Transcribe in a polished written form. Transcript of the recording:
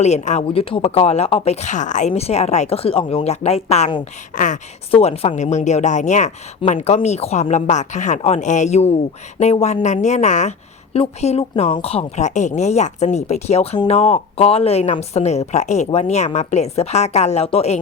ลี่ยนอาวุธยุทโธปกรณ์แล้วเอาไปขายไม่ใช่อะไรก็คืออ่องยงอยากได้ตังค์อ่ะส่วนฝั่งในเมืองเดียวดายเนี่ยมันก็มีความลำบากทหารอ่อนแออยู่ ในวันนั้นเนี่ยนะ ลูกพี่ลูกน้องของพระเอกเนี่ยอยากจะหนีไปเที่ยวข้างนอก ก็เลยนำเสนอพระเอกว่าเนี่ยมาเปลี่ยนเสื้อผ้ากันแล้วตัวเอง